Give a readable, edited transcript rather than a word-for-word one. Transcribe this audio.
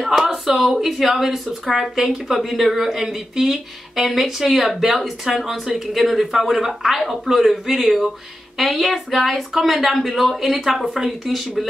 Also, if you already subscribed, thank you for being the real MVP, and make sure your bell is turned on so you can get notified whenever I upload a video. And yes guys, comment down below any type of French you think should be.